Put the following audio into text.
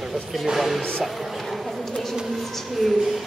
Just give me one second. Presentations to.